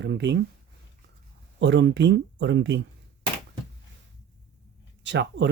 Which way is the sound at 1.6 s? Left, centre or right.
Right.